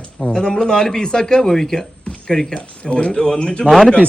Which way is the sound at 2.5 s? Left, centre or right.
Left.